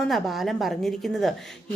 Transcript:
ബാലൻ പറഞ്ഞിരിക്കുന്നത്.